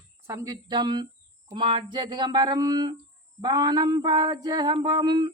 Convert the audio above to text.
சம்யுக்தம் குமார்ஜ திகம்பரம் பானம் பாரஜ சம்பவம்.